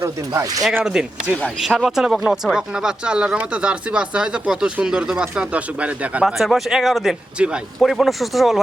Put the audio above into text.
দিন ভাই। 11 দিন। জি ভাই। ষাঁড় বাচ্চা না বকনা বাচ্চা ভাই? বকনা বাচ্চা, আল্লাহর রহমতে জার্সি বাচ্চা হয়েছে, কত সুন্দর তো বাচ্চা, দর্শক ভাইরে দেখান ভাই। বাচ্চার বয়স 11 দিন। জি ভাই। পরিপূর্ণ সুস্থ সবল।